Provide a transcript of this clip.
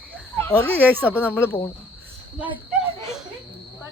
Okay guys, അപ്പൊ നമ്മൾ പോണു.